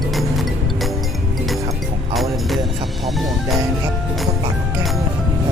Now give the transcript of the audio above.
นี่ครับของ Outlander นะครับพร้อมห่วงแดงนะครับแล้วก็ปากนกแก้วด้วยนะครับนี่ครับ